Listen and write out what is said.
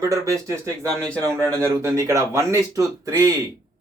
Computer based test examination ఉండడం జరుగుతుంది. ఇక్కడ 1:3.